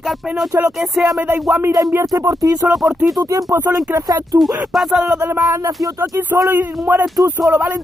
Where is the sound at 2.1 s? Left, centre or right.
Right.